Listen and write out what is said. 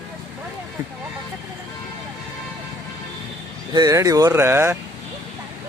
ஏய், என்னடி ஓடுற?